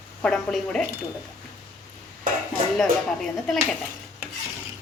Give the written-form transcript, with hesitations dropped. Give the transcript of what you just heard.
കുടംപുളിയും കൂടെ ഇട്ട് കൊടുക്കാം. നല്ലപോലെ കറി ഒന്ന് തിളക്കട്ടെ.